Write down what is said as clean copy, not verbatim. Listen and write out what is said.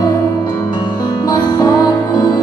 My heart.